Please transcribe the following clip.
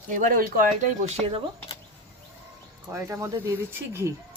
এবারে ওই কড়াইটাই বসিয়ে দেবো। কড়াইটার মধ্যে দিয়ে দিচ্ছি ঘি।